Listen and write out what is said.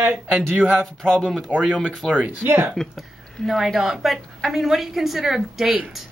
And do you have a problem with Oreo McFlurries? Yeah. No, I don't. But, I mean, what do you consider a date?